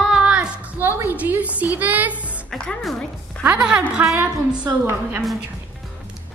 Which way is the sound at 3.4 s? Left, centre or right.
Centre.